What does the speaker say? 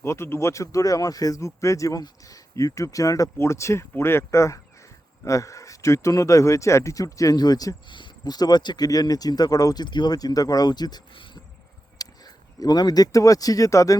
গত 2 বছর ধরে আমার ফেসবুক পেজ এবং ইউটিউব চ্যানেলটা পড়ছে, পড়ে একটা চৈতন্যোদয় হয়েছে, অ্যাটিটিউড চেঞ্জ হয়েছে, বুঝতে পারছে কেরিয়ার নিয়ে চিন্তা করা উচিত, কীভাবে চিন্তা করা উচিত। এবং আমি দেখতে পাচ্ছি যে তাদের